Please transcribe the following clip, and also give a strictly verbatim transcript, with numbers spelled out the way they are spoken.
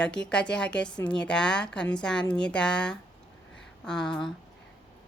여기까지 하겠습니다. 감사합니다. 어,